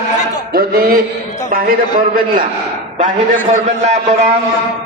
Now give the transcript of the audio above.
যদি বাহিরে পড়বেন না, বাহিরে পড়বেন না, বরং।